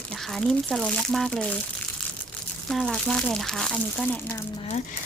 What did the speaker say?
นะคะ นิ่ม slow มากๆเลย น่ารักมากเลยนะคะ อันนี้ก็แนะนำนะ